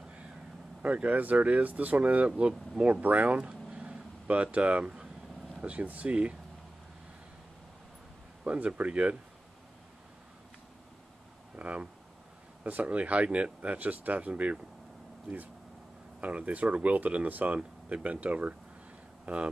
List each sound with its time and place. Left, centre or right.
1.0 s speech: right
3.7 s vehicle: centre
4.3 s speech: right
8.5 s speech: right
11.5 s speech: right
16.2 s speech: right